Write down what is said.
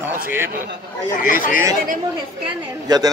No, sí, pues. Sí. Ya tenemos escáner. Ya tenemos.